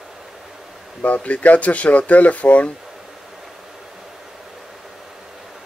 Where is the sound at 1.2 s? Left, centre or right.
Left.